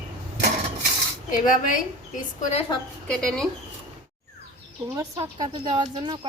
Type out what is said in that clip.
এভাবেই পিস করে সব কেটে নিই। কুমড়োর ছক্কাতে দেওয়ার জন্য।